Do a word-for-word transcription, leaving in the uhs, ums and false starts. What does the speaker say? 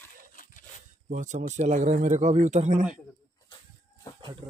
बहुत समस्या लग रहा है मेरे को अभी उतरने में। फट रहा।